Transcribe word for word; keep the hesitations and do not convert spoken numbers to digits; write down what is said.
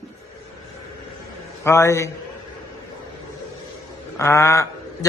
Hi. Ah.